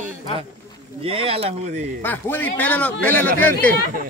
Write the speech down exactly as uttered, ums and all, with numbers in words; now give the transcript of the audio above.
Llega la Judy. Va, Judy, pele los, pele los dientes.